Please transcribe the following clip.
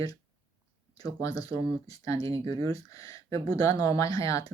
Çok fazla sorumluluk üstlendiğini görüyoruz ve bu da normal hayatın.